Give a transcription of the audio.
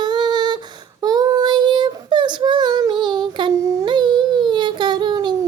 ఓ Ayyappa స్వామి Kannayya.